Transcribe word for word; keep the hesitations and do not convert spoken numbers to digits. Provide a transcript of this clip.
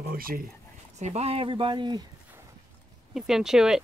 Moshi. Say bye, everybody. He's gonna chew it.